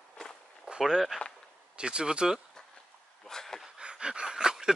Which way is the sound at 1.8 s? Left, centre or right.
Centre.